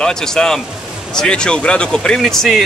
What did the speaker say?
Sajam cvijeća u gradu Koprivnici.